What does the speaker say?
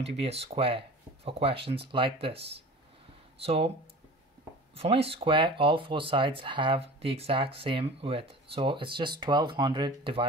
To be a square for questions like this. So for my square, all four sides have the exact same width. So it's just 1200 divided